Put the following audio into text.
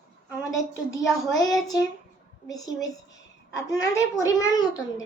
আমাদের তো দেওয়া হয়ে গেছে। বেশি বেশি আপনাদের পরিমাণ মতন দেবেন।